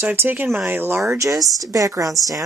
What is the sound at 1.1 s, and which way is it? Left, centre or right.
Speech, right.